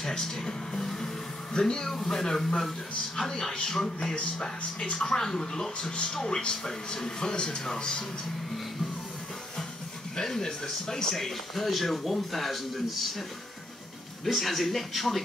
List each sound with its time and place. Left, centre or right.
0.0 s speech: centre
10.1 s speech: centre
11.1 s speech: centre
14.2 s speech: centre